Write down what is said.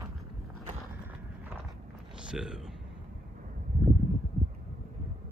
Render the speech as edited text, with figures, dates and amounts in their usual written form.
So.